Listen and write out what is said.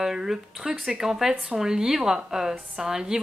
Le truc c'est qu'en fait son livre, c'est un livre